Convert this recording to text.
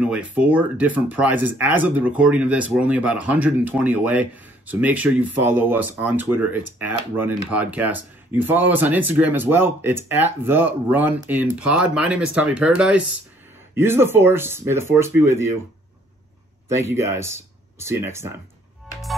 Away 4 different prizes. As of the recording of this, we're only about 120 away. So make sure you follow us on Twitter. It's at RuninPodcast. You can follow us on Instagram as well. It's at The Run In Pod. My name is Tommy Paradise. Use the Force. May the Force be with you. Thank you guys. See you next time.